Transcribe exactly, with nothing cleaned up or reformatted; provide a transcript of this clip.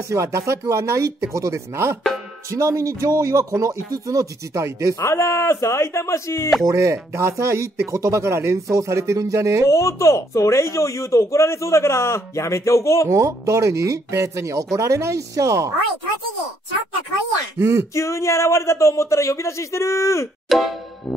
市はダサくはないってことですな。ちなみに上位はこのいつつの自治体です。あら、埼玉市。これ、ダサいって言葉から連想されてるんじゃね？おっと、それ以上言うと怒られそうだから、やめておこう。お？誰に？別に怒られないっしょ。おい、栃木、ちょっと来いや。え？急に現れたと思ったら呼び出ししてる。